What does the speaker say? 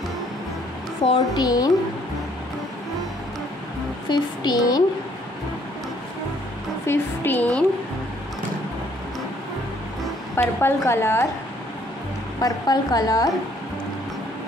14, 15, 15. Purple color, purple color.